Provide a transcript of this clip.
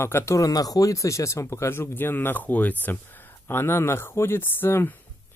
Которая находится, сейчас я вам покажу, где она находится. Она находится.